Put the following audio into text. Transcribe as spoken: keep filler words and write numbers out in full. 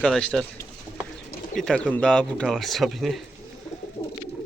Arkadaşlar, bir takım daha burada var Sabini.